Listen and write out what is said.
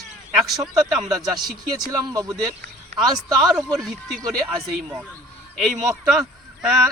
এক সপ্তাহে আমরা যা শিখিয়েছিলাম বাবুদের, আজ তার উপর ভিত্তি করে আজ এই মকটা।